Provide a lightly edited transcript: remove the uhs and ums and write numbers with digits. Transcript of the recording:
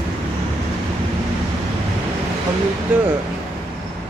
คอมพิวเตอร์